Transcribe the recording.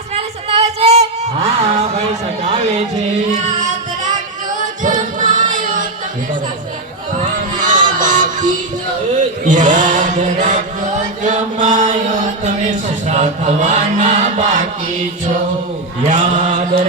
સસરાને સતાવે છે. હા ભાઈ, સતાવે છે. યાદ રાખજો જમાયો, તમે સસરા થવાના બાકી છો. યાદ રાખજો જમાયો, તમે સસરા થવાના બાકી છો. યાદ.